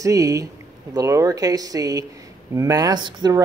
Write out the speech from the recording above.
C, the lowercase c, mask the